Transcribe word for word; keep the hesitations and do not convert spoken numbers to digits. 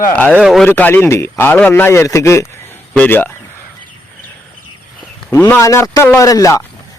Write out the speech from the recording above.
അത് ഒരു കളിയുണ്ട്. ആള് വന്നാൽ എടുത്തേക്ക് വരിക. ഒന്നും അനർത്ഥമുള്ളവരല്ല.